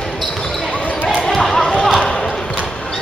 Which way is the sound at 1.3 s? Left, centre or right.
Centre.